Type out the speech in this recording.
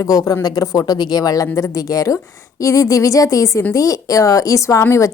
గోపురం దగ్గర ఫోటో దిగే వాళ్ళందరూ దిగారు. ఇది దివిజ తీసింది. ఈ స్వామి.